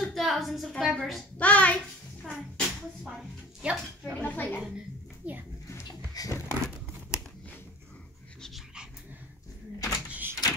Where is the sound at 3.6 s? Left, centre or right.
Centre.